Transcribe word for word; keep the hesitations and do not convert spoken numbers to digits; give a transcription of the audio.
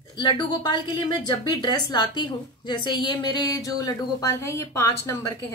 लड्डू गोपाल के लिए मैं जब भी ड्रेस लाती हूँ, जैसे ये मेरे जो लड्डू गोपाल हैं ये पांच नंबर के हैं।